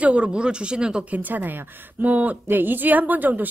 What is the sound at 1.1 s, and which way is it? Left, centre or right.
A woman's voice, right.